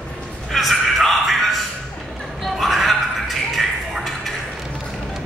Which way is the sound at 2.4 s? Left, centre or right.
Centre.